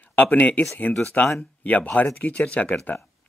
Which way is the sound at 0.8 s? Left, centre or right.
Centre.